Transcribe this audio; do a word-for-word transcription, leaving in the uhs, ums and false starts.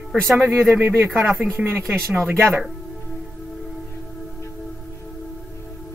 For some of you, there may be a cutoff in communication altogether.